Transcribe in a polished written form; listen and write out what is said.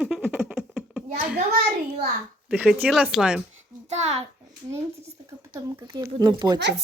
Я говорила. Ти хотіла слайм? Да. Мне интересно, как потом, как я буду Ну, потім.